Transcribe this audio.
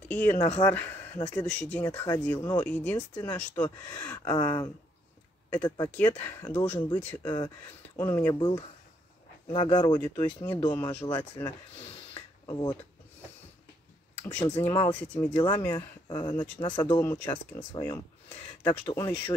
И нагар на следующий день отходил. Но единственное, что этот пакет должен быть, он у меня был на огороде, то есть не дома желательно. Вот. В общем, занималась этими делами, значит, на садовом участке на своем. Так что он еще